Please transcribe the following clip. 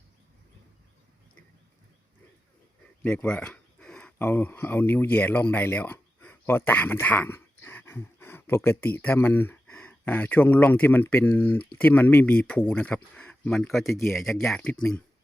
เรียกว่า เอานิ้วแหย่ร่องได้แล้วเพราะตามันทาง ปกติถ้ามัน ช่วงร่องที่มันเป็นที่มันไม่มีภูนะครับ มันก็จะแหย่ยากๆนิดนึง